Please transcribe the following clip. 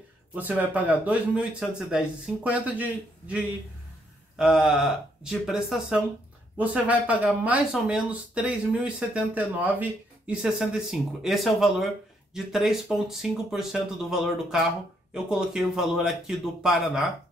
Você vai pagar 2.810,50 de prestação. Você vai pagar mais ou menos 3.079,65. Esse é o valor de 3,5% do valor do carro. Eu coloquei o valor aqui do Paraná.